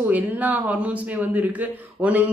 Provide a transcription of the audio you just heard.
எல்லா ஹார்மோன்ஸுமே வந்து இருக்கு. ஒன்று.